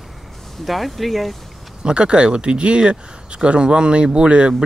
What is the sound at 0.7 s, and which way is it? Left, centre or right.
Speech, centre.